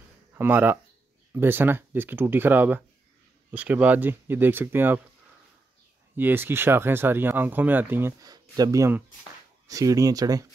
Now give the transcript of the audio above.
हमारा बेसन है जिसकी टूटी ख़राब है। उसके बाद जी ये देख सकते हैं आप, ये इसकी शाखें सारी आंखों में आती हैं जब भी हम सीढ़ियाँ चढ़ें।